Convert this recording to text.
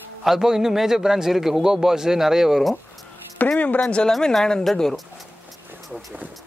அது போக இன்னும் மேஜர் பிராண்ட்ஸ் இருக்குது, ஹுகோ பாஸ் நிறைய வரும். ப்ரீமியம் பிராண்ட்ஸ் எல்லாமே 900 வரும். ஓகே.